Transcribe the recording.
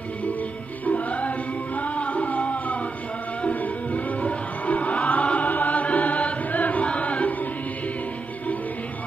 करुणा कर।